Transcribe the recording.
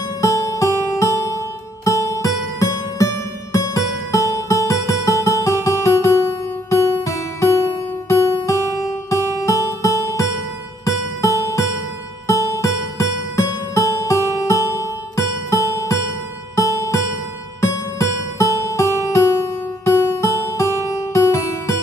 (no speech)